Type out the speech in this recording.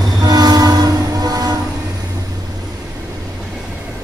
(no speech)